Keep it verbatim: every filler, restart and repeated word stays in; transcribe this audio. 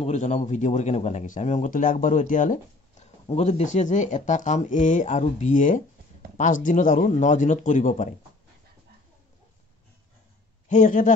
কৰি জনাব ভিডিঅ'বোৰ কেনেকুৱা লাগিছে। আমি অংকটোলৈ আগবাঢ়ো। এতিয়াহ'লে অংকটোত দিছে যে এটা কাম এ আৰু বি এ পাঁচ দিনত আৰু ন দিনত কৰিব পাৰে। সেই একেটা।